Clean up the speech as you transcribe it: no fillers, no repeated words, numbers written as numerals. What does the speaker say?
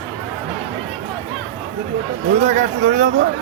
ধরে দাও, গ্যাসটা ধরে দাও তো।